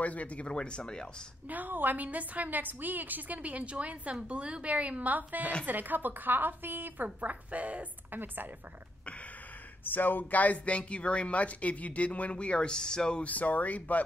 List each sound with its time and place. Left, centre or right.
0.0 s speech: left
1.5 s a woman's voice: right
7.2 s a woman's voice: right
9.8 s speech: left; by 13.2 s centre
13.2 s speech: left